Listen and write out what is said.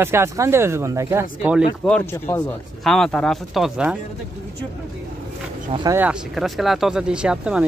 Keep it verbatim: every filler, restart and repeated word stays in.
Kraskasi qanday o'zi bunda aka? Polik bor, chexol bor. Hamma tarafi toza. Aha, yaxshi. Kraskalar toza deyishyapti mana.